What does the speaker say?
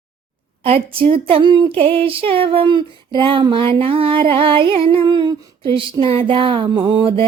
Achyutam కేశవం Ramanarayanam కృష్ణదామోదరం.